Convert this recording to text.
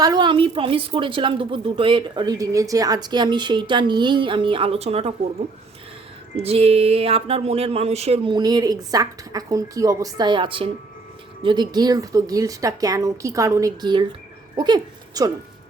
কালও আমি প্রমিস করেছিলাম দুপুর 2টোর রিডিংয়ে যে আজকে আমি সেইটা নিয়েই আমি আলোচনাটা করব, যে আপনার মনের মানুষের মনের এক্স্যাক্ট এখন কি অবস্থায় আছেন। যদি গিল্ট, তো গিল্টটা কেন, কি কারণে গিল্ট। ওকে, চলুন।